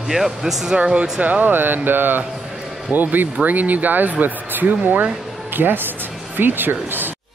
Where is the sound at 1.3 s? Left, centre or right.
Right.